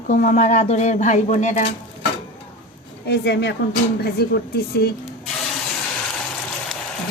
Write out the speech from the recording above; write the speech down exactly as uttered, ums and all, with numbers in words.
আমার আদরের ভাই বোনেরা, এই যে আমি এখন ডিম ভাজি করতেছি।